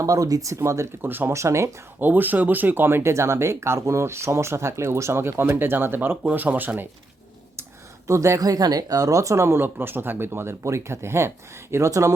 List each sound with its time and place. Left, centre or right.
0.0 s speech: right
1.0 s speech: right
1.3 s speech: right
2.0 s speech: right
8.0 s speech: right
8.4 s speech: right